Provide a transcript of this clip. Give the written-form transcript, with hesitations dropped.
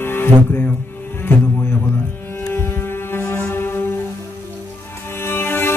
Yo creo que no voy a volar.